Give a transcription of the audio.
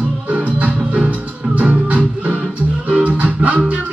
(no speech)